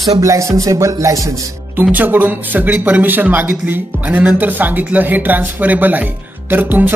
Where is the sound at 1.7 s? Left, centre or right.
Right.